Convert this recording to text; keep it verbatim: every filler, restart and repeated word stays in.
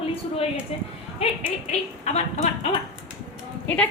হোলি শুরু হয়ে গেছে। এই এই এই, আবার আবার আবার এটা।